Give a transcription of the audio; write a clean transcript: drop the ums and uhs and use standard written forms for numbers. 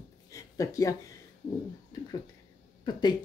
Так я так от, по.